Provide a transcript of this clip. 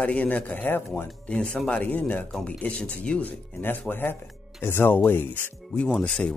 In there could have one, then somebody in there gonna be itching to use it. And that's what happened. As always, we want to say